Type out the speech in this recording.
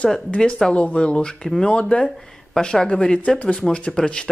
2 столовые ложки меда. Пошаговый рецепт вы сможете прочитать.